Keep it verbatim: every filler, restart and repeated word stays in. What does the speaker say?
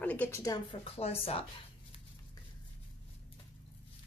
Trying to get you down for a close-up.